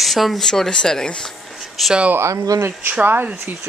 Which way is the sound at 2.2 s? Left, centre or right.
Right.